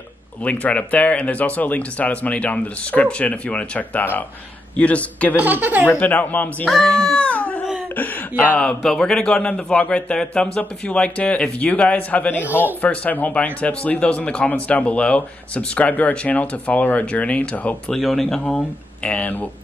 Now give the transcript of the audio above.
Linked right up there. And there's also a link to Status Money down in the description if you want to check that out. You just ripping out mom's earring. Yeah. But we're gonna go ahead and end the vlog right there. Thumbs up if you liked it. If you guys have any first-time home buying tips, leave those in the comments down below. Subscribe to our channel to follow our journey to hopefully owning a home. And we'll